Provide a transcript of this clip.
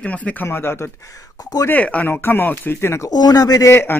てますね、釜戸跡って。ここで、釜をついて、なんか大鍋で、